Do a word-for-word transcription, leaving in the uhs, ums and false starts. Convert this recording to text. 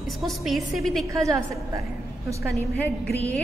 इसको स्पेस से भी देखा जा सकता है, उसका नेम है ग्रेट।